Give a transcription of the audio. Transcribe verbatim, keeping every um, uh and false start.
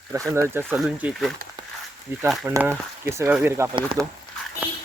प्रशांताच्या सलूनच्या इथे, जिथं आपण केस वगैरे कापायला येतो.